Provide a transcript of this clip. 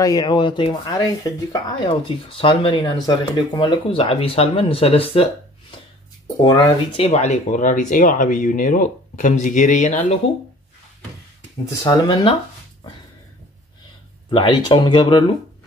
የዕወተይ ማዓረይ፣ ሕጂ ከዓ ያው እቲ salmon ኢና ንሰርሕ ኢለኩም ኣለኩ። እዚ ዓብዪ salmon ንሰለስተ ቆራሪፀ፣ ባዕለይ ቆራሪፀዮ፣ ዓብዩ ነይሩ፣ ከምዚ ገይረየን ኣለኹ። እቲ salmon ና ብላዕሊ ጨው ንገብረሉ።